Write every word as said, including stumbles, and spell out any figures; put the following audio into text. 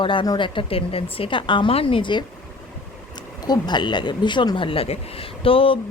করানোর একটা টেন্ডেন্সি, এটা আমার নিজের খুব ভাল লাগে, ভীষণ ভাল লাগে। তো।